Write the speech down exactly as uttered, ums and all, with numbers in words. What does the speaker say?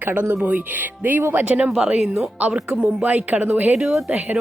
കടന്നുപോയി. ദൈവവചനം പറയുന്നു, അവർക്ക് മുമ്പായി കടന്നു. ഹെരോദ്.